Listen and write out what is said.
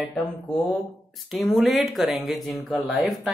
Atom को stimulate करेंगे जिनका लाइफ।